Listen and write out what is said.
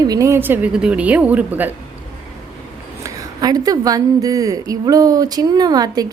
வினையெச்ச விகுதியுடைய உறுப்புகள். அடுத்து வந்து, இவ்வளோ சின்ன வார்த்தைக்கு.